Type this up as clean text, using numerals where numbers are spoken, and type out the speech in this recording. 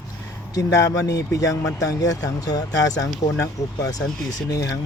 Cindāmaṇi piyaṃ mantaṃ yasaṃ dāsaṃ ko naṃ upasanti sinehaṃ